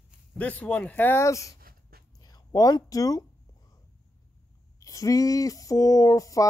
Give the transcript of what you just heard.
This one has 1, 2, 3, 4, 5.